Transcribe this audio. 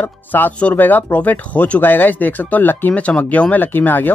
700 रुपए का प्रॉफिट हो चुका है गाइस, देख सकते हो लकी में चमक गया हूँ मैं, लकी में आ गया हूँ।